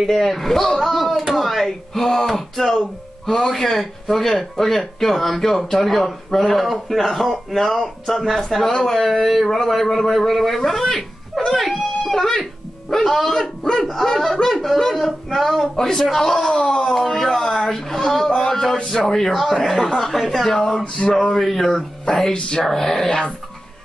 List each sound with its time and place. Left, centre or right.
0.0 s a man's voice: centre
15.7 s speech: centre
20.5 s speech: centre
21.4 s speech: centre
21.7 s speech: centre